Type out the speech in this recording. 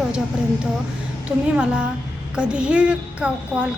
वाजेपर्यंत तुम्ही मला कधीही कॉल.